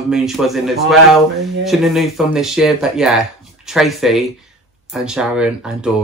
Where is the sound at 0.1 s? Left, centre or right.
Centre.